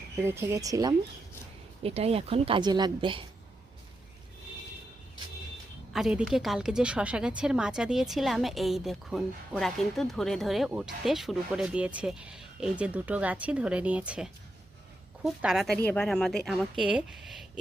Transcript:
রেখে গেছিলাম, এটাই এখন কাজে লাগবে। আর এদিকে কালকে যে শশা গাছের মাচা দিয়েছিলাম, এই দেখুন ওরা কিন্তু ধরে ধরে উঠতে শুরু করে দিয়েছে। এই যে দুটো গাছই ধরে নিয়েছে। খুব তাড়াতাড়ি এবার আমাকে।